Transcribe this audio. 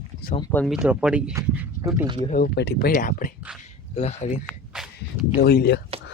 સંપલ મિત્રો પડી તૂટી ગયું હવે, ઉપરથી પડ્યા આપણે લખડી જોઈ લ્યો.